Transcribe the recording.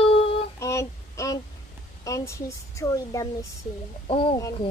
And his toy the missing. Okay.